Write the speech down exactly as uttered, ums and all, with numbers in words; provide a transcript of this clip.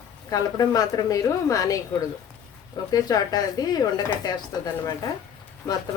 కలపడం మాత్రం మీరు మానేయకూడదు. ఒకే చోట అది ఉండకట్టేస్తుంది అనమాట మొత్తం.